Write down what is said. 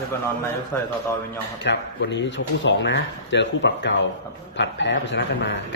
เพชรปานอนนายกสอยต่อต่อวิญญองครับ ครับ วันนี้ชกคู่สองนะ เจอคู่ปรับเก่า ผัดแพ้ไปชนะกันมา